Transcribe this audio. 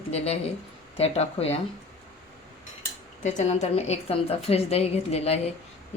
घेतलेल्या आहे, त्या टाकूया. त्याच्यानंतर मी 1 चमचा फ्रेश दही घेतलेला आहे.